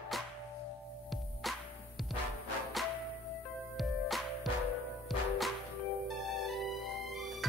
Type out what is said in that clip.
(no speech)